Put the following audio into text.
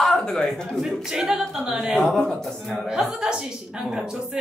ーとか言う。めっちゃ痛かったな、あれ。やばかったっすね、あれ。恥ずかしいし、なんか女性。